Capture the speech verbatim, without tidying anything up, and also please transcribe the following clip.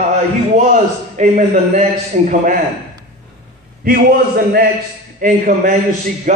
Uh, he was, amen, the next in command. He was the next in command. You see, God.